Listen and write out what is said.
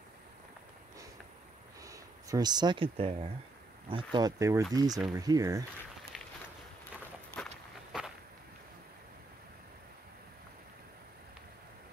For a second there, I thought they were these over here.